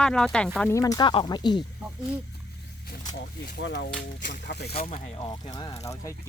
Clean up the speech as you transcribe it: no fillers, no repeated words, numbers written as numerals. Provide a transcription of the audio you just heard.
เราแต่งตอนนี้มันก็ออกมาอีก ออกอีก ออกอีกเพราะเราบังคับให้เขาไม่ให้ออกใช่ไหมเราใช้